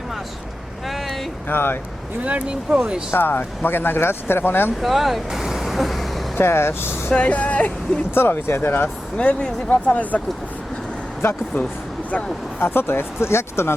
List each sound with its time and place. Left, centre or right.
0.9 s vehicle: centre
1.5 s speech: left
2.2 s speech: right
3.2 s speech: left
4.8 s speech: centre
6.3 s speech: left
7.1 s speech: left
8.1 s speech: left
9.1 s speech: left
11.2 s speech: left